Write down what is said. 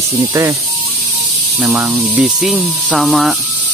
Sini teh memang bising sama.